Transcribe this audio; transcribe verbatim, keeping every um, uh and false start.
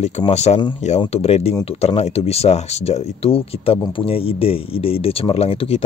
Kemasan ya untuk breeding untuk ternak itu bisa. Sejak itu kita mempunyai ide, ide-ide cemerlang itu kita.